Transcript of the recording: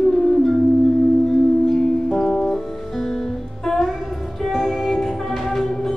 Birthday.